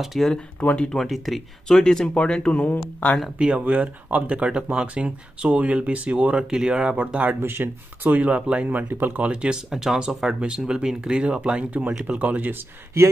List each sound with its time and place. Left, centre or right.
0.0 s speech: centre
0.6 s speech: left
0.9 s speech: centre
1.7 s speech: centre; by 3.2 s left
3.3 s speech: right
6.4 s speech: centre
7.4 s speech: right
9.3 s speech: right
9.7 s speech: centre; by 12.6 s right